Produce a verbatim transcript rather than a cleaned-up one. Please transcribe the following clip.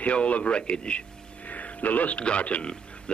Hill of wreckage. The Lustgarten,